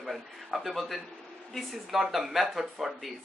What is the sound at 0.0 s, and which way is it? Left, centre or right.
Speech, centre.